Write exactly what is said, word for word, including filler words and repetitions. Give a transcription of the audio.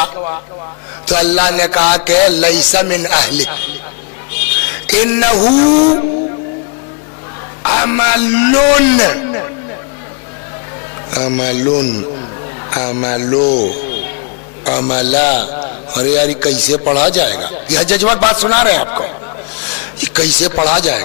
तो अल्लाह ने कहा कि लैसा मिन अहलिक इन्नहु अमलुन अमलुन अमलो अमला। अरे यार ये कैसे पढ़ा जाएगा? यह जज्बा बात सुना रहे हैं आपको, ये कैसे पढ़ा जाएगा?